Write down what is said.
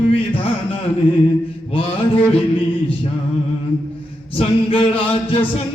संविधानाने वाढविली शान. संघराज्य.